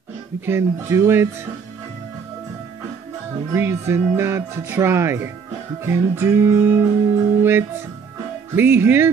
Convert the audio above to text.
You can do it. No reason not to try. You can do it. Me here?